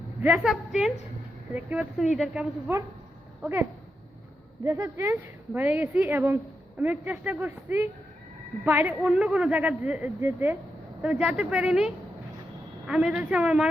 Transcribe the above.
Dress up change, দেখতে পাচ্ছেন ঈদের কাপড় চোপড়। ওকে, dress up change, বাইরে গেছি এবং আমি চেষ্টা করছি বাইরে অন্য কোনো জায়গা যেতে, তবে যেতে পারিনি। আমি যাচ্ছি আমার।